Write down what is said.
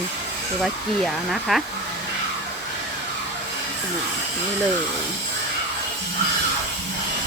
หรือว่าเกียร์นะคะ นี่เลย